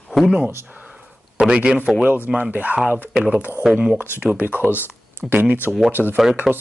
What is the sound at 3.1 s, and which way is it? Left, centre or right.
Speech, centre.